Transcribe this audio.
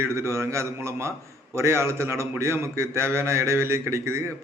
எடுத்துகிட்டு வராங்க. அது மூலமாக ஒரே ஆழத்தில் நட முடியும். நமக்கு தேவையான இடைவெளியும் கிடைக்குது.